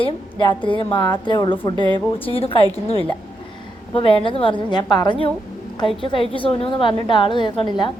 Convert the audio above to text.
രാത്രിയിൽ മാത്രമേ ഉള്ളൂ ഫുഡ് കഴിയുമ്പോൾ. ഉച്ചയ്ക്ക് കഴിക്കുന്നുമില്ല. അപ്പോൾ വേണ്ടെന്ന് പറഞ്ഞു. ഞാൻ പറഞ്ഞു കഴിക്കൂ കഴിക്കൂ സോനു എന്ന് പറഞ്ഞിട്ട് ആൾ കേൾക്കണില്ല.